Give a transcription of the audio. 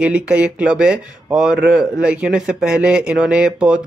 League का ये club है और like you know इससे पहले इन्होंने पर्थ।